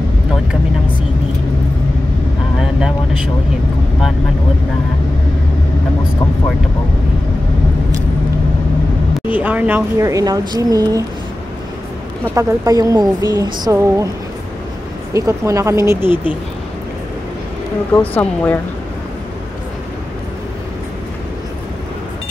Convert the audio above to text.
Nood kami ng sine. And I wanna show him kung paano manood na the most comfortable way. We are now here in Aljimi. Matagal pa yung movie, so ikot muna kami ni Didi. We'll go somewhere.